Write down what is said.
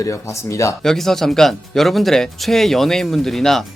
드려봤습니다. 여기서 잠깐 여러분들의 최애 연예인분들이나